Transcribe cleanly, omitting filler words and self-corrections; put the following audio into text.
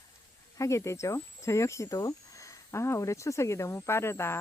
하게 되죠. 저 역시도 아, 올해 추석이 너무 빠르다.